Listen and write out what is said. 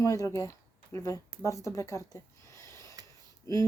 Moje drogie lwy, bardzo dobre karty.